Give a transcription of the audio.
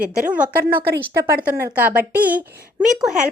ఇద్దరు ఒకరినొకరు ఇష్టపడుతున్నారు కాబట్టి మీకు హెల్ప్.